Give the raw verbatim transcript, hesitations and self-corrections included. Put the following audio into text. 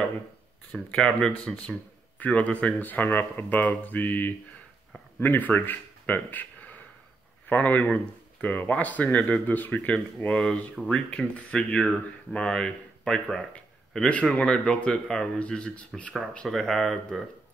Some cabinets and some few other things hung up above the mini fridge bench. Finally, one the last thing I did this weekend was reconfigure my bike rack. Initially, when I built it, I was using some scraps that I had, the